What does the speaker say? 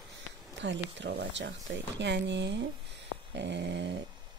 Palitra olacaqdır. Yəni.